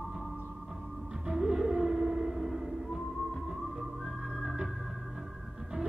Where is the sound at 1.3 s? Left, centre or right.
Centre.